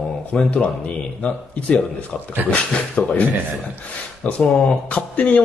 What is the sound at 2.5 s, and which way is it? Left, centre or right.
Speech, left.